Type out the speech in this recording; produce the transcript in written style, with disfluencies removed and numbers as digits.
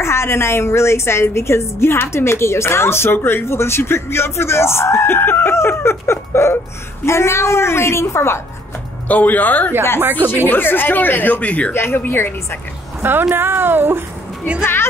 Had, and I am really excited because you have to make it yourself. And I'm so grateful that she picked me up for this. And now we're waiting for Mark. Oh, we are? Yeah, Yes. Mark will be here. Let's just go ahead. He'll be here. Yeah, he'll be here any second. Oh no. You